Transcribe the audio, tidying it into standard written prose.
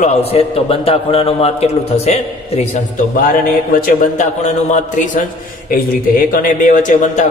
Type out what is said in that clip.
આવશે? તો બનતા ખૂણાનું માપ કેટલું થશે? 30 અંશ. તો 12 અને 1 વચ્ચે બનતા ખૂણાનું માપ 30 અંશ. એ જ રીતે 1 અને 2 વચ્ચે બનતા